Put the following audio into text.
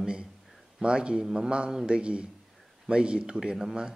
ꯃꯥꯒꯤ ꯃꯃꯥꯡꯗꯒꯤ ꯃꯩꯒꯤ ꯇꯨꯔꯦꯟ ꯑꯃ꯫